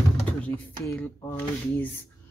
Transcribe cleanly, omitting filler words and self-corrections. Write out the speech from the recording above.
to refill all these.